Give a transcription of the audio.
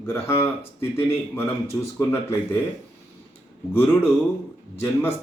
గ్రహ స్థితిని మనం చూసుకున్నట్లయితే గురుడు జన్మ